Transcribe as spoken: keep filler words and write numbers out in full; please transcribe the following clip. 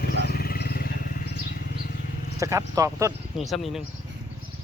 สกัดตอกต้นนี่ซ้ำนี่หนึง.